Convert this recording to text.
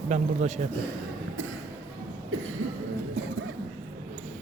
Ben burada şey yaparım.